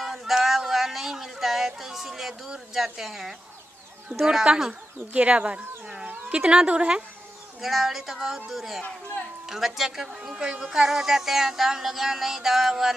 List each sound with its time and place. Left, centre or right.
0.0 s a sound: centre
2.7 s music: centre
5.1 s speech: right
6.0 s a sound: right
6.4 s speech: centre
7.6 s speech: centre
9.5 s music: centre